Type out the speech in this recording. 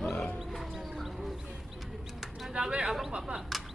Abang buat apa?